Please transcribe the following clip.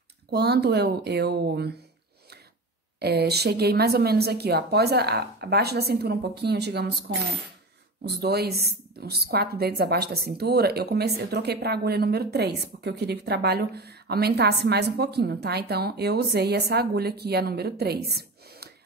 Quando eu cheguei mais ou menos aqui, ó, abaixo da cintura um pouquinho, digamos com uns 4 dedos abaixo da cintura, eu troquei pra agulha número 3, porque eu queria que o trabalho aumentasse mais um pouquinho, tá? Então, eu usei essa agulha aqui, a número 3.